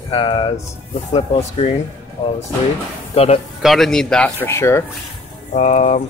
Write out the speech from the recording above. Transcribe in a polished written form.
Has the Flippo screen, obviously. Gotta need that for sure.